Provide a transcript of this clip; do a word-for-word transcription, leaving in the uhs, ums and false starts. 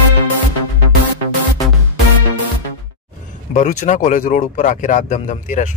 ભરૂચના college road ઉપર આખી રાત ધમધમતી.